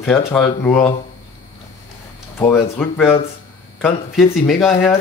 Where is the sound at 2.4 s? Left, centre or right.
Centre.